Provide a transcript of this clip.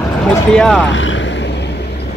Mutia.